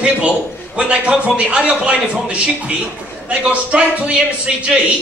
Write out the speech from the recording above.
People, when they come from the aeroplane from the ship here, they go straight to the MCG.